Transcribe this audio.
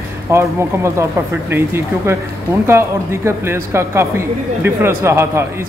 और मुकम्मल तौर पर फिट नहीं थी, क्योंकि उनका और दीगर प्लेयर्स का काफ़ी डिफरेंस रहा था।